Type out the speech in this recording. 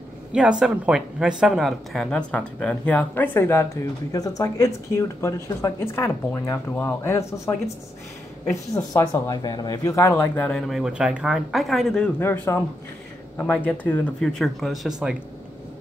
Yeah, 7 out of 10. That's not too bad. Yeah, I say that too, because it's like, it's cute, but it's just like, it's kind of boring after a while. And it's just like, it's just a slice of life anime. If you kind of like that anime, which I kind of do. There are some I might get to in the future, but it's just like,